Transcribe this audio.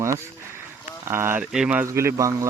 মাছ। আর এই মাছগুলি বাংলা।